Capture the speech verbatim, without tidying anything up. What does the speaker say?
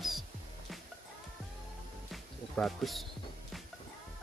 Cukup bagus.